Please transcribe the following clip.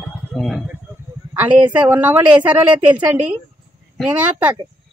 వాళ్ళు వేసే ఉన్నవాళ్ళు వేసారో లేదో తెలుసండి, మేము వేస్తాక.